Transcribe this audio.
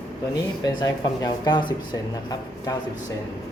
ตัวนี้เป็นไซส์ความยาว 90 เซนนะครับ 90 เซน